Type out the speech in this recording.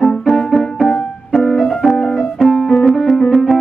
(no speech)